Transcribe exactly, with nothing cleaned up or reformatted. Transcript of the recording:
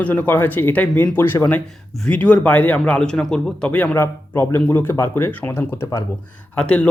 জন্য করা হয়েছে, এটাই মেন পরিষেবা নয়। ভিডিওর বাইরে আমরা আলোচনা করব, তবেই আমরা প্রবলেমগুলোকে বার করে সমাধান করতে পারবো। হাতের।